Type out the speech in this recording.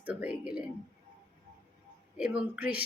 হয়ে গেলেন এবং কৃষ্ণ।